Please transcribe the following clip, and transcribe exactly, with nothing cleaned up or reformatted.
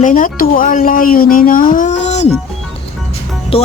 เลยนะตัวอะไรอยู่ในนั้น ตัว